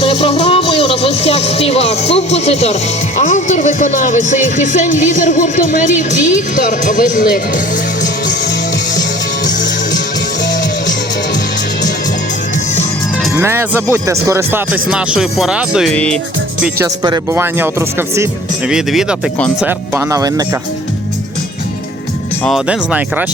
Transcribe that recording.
Програмою у нас в гостях співак, композитор, автор, виконавець своїх пісень, лідер гурту Мері Віктор Винник. Не забудьте скористатись нашою порадою і під час перебування у Трускавці відвідати концерт пана Винника. Один з найкращих.